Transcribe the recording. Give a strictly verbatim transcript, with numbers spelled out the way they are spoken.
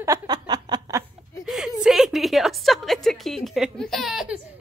Sadie, I was talking to Keegan.